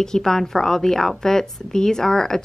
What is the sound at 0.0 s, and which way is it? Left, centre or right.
Speech, centre.